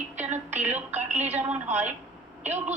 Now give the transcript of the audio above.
যেন তিলক কাটলে যেমন হয়, কেউ।